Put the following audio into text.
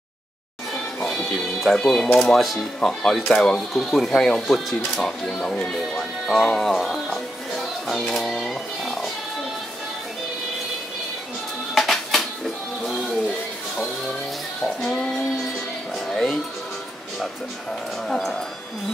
哦，金银财宝满满是，吼，予你财源滚滚，享用不尽，哦，兴隆运袂完，哦，好，好哦，好。哦，好，来，抱着啊。